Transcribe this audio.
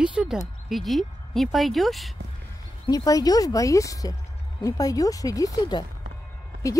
Иди сюда, иди. Не пойдешь? Не пойдешь, боишься? Не пойдешь, иди сюда. Иди.